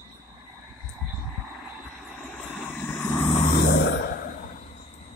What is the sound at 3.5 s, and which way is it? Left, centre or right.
Grunt, left.